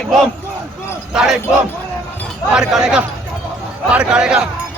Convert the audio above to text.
Bomb, Tarek bomb, per করেগা, per করেগা।